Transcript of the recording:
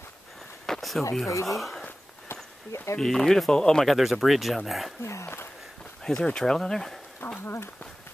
So beautiful. Crazy? Beautiful. Oh my God, there's a bridge down there. Yeah. Is there a trail down there? Uh-huh.